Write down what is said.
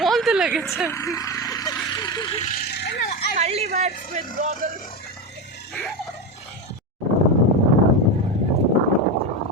ಮೋಲ್ತು luggage. ಹಳ್ಳಿ vibes with goggles.